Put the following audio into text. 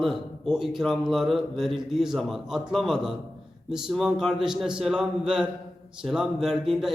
O ikramları verildiği zaman atlamadan Müslüman kardeşine selam ver. Selam verdiğinde.